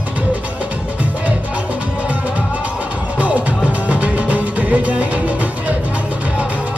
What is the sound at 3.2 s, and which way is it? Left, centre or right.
Music, right.